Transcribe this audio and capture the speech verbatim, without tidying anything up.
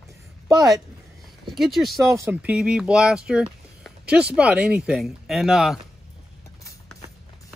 But get yourself some P B Blaster, just about anything. And uh,